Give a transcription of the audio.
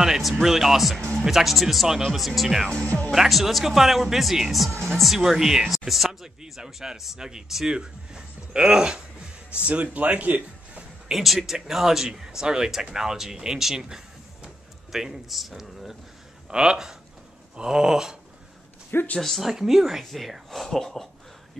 It's really awesome. It's actually to the song that I'm listening to now. But actually, let's go find out where Busy is. Let's see where he is. It's times like these I wish I had a Snuggie too. Ugh, silly blanket. Ancient technology. It's not really technology. Ancient things. I don't know. Oh, you're just like me right there. Oh, you